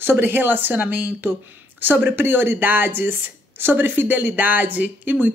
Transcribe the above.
sobre relacionamento, sobre prioridades, sobre fidelidade e muito